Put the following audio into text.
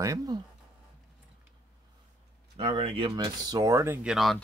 Now we're going to give him his sword and get on